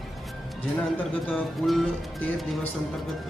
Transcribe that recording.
જેના અંતર્ગત કુલ 13 દિવસ અંતર્ગત.